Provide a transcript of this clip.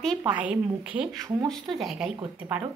পায়ে, মুখে সমস্ত জায়গায় করতে পারো।